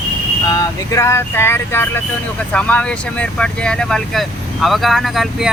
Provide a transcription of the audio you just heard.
విగ్రహ తయారీదారులతో ఒక సమావేశం ఏర్పాటు చేయాలి, వాళ్ళకి అవగాహన కల్పించాలి.